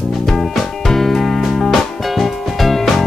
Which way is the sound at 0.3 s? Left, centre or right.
Centre.